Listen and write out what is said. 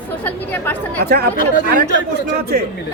Social media person. আচ্ছা আপু, আরেকটা প্রশ্ন আছে।